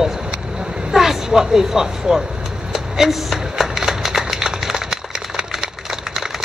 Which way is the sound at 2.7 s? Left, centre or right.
Centre.